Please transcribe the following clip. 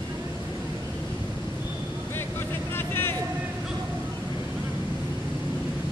Oke, konsentrasi.